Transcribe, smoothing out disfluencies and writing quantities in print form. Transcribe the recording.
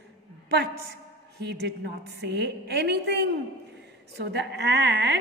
But he did not say anything. So the ant